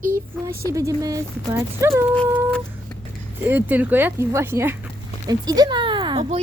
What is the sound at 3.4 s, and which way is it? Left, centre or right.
Speech, centre.